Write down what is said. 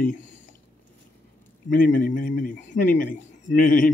Many, many, many, many, many, many, many,